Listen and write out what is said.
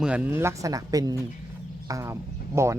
เหมือนลักษณะเป็น บ่อ